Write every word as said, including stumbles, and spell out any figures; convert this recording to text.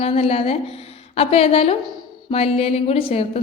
വാങ്ങാന്നല്ലാതെ. അപ്പോൾ ഏതായാലും മല്ലിയിലയും കൂടി ചേർത്ത്.